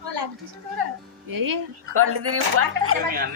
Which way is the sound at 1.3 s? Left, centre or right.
Right.